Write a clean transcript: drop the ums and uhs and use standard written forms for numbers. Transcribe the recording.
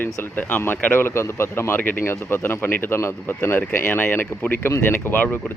சொல்லிட்டு. ஆமாம், கடவுளுக்கு வந்து பார்த்தோன்னா மார்க்கெட்டிங் வந்து பார்த்தோன்னா பண்ணிட்டு தான் நான் வந்து பார்த்தோன்னா இருக்கேன். ஏன்னா எனக்கு பிடிக்கும், எனக்கு வாழ்வு கொடுத்து.